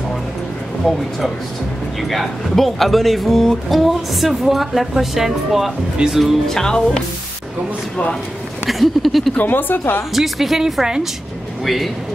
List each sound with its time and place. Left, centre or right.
0.8 s speech: centre
6.5 s speech: centre
8.6 s speech: centre
9.4 s speech: left
10.1 s speech: centre